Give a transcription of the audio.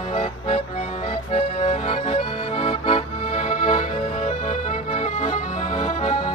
(no speech)